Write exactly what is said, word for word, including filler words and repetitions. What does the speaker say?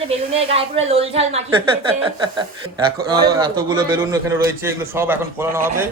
বেলুনের গায়ে পুরো লোল ঝাল মাখিয়ে দিয়েছে। এখন এতগুলো বেলুন এখানে রয়েছে, এগুলো সব এখন ফোলানো হবে।